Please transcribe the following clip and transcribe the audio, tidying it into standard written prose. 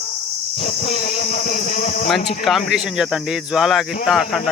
మంచి కాంపిటీషన్ జత అండి. జ్వాలా గిత్త అఖండ.